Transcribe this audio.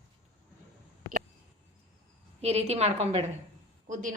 ಈ ರೀತಿ ಮಾಡ್ಕೊಂಬಿಡ್ರಿ. ಉದ್ದಿನ.